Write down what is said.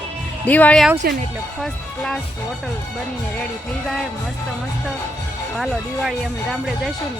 દિવાળી આવશે ને એટલે first class hotel બનીને રેડી થઈ જાય, મસ્ત મસ્ત. હાલો, દિવાળી અમે ગામડે જઈશું ને.